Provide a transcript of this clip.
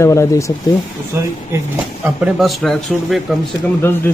वाला देख सकते हो। तो सर एक अपने पास ट्रैक सूट पे कम से कम 10।